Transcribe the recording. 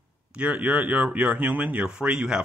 You're human. You're free. You have